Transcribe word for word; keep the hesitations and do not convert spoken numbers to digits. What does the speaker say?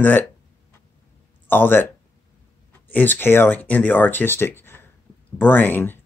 That all that is chaotic in the artistic brain.